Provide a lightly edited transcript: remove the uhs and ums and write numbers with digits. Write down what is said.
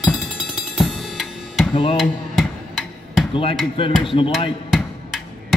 Hello? Galactic Federation of Light.